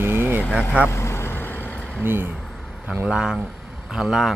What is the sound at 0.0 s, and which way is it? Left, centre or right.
Vehicle, right.